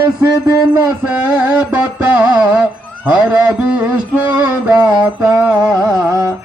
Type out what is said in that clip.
ନିଶିଦିନ ସେବତ ହର ବିଷ୍ଣୁ ଦାତା।